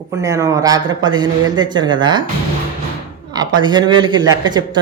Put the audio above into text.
ఇప్పుడు నేను రాత్రి 15,000 తెచ్చాను కదా, ఆ 15,000కి లెక్క చెప్తాను.